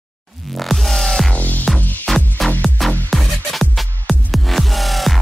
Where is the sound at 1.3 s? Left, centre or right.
Left.